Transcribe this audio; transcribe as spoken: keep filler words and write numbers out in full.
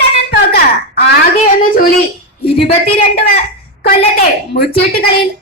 പോക്ക് ആകെ ഒന്ന് ചൂലി. ഇരുപത്തിരണ്ട് വ- കൊല്ലത്തെ മുച്ചീട്ടുകളിൽ.